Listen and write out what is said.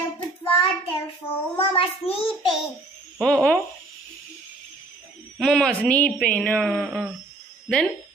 Put water for Mama's knee pain. Oh. Mama's knee pain. Then?